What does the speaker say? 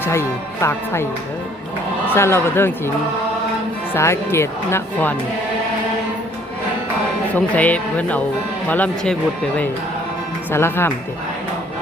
ใช่ปากไฟเด้อ สั้นเราบันเทิงศิลป์ สาเกตนคร สงสัยเพิ่นเอาหมอลำชัยวุฒิไปไว้ สารคามเด้